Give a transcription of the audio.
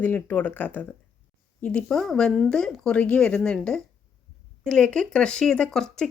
ഇതിലിട്ട് കൊടുക്കാത്തത്. ഇതിപ്പോൾ വെന്ത് കുറുകി വരുന്നുണ്ട്. ഇതിലേക്ക് ക്രഷ് ചെയ്ത കുറച്ച്